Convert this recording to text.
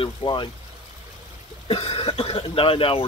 They were flying 9 hours.